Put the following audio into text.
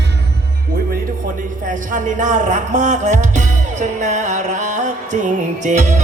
อุ้ยวันนี้ทุกคนในแฟชั่นนี่น่ารักมากเลยฮะช่างน่ารักจริงๆ